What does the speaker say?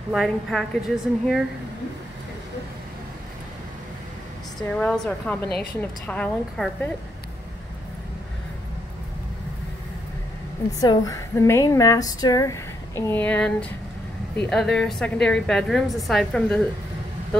Lighting packages in here. Stairwells are a combination of tile and carpet. And so the main master and the other secondary bedrooms, aside from the